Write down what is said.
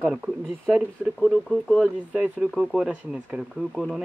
実際にするこの空港は実在する空港らしいんですけど、空港のね。